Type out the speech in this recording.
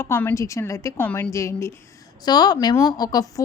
Comment సెక్షన్లో అయితే comment చేయండి. సో మేము ఒక